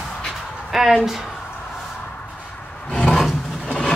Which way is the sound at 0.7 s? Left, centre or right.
Centre.